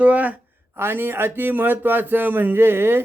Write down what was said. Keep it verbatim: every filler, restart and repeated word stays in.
आणि अतिमहत्त्वाचं म्हणजे.